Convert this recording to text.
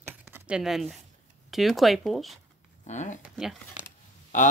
And then 2 Claypools. Alright. Yeah.